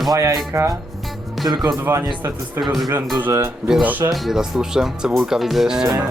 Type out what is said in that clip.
Dwa jajka, tylko dwa niestety z tego względu, że tłuszcze. Bieda z tłuszczem, cebulka widzę jeszcze.